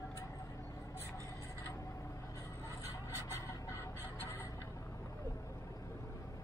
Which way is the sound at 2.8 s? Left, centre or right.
Left.